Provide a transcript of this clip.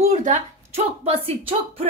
Burada çok basit, çok pratik.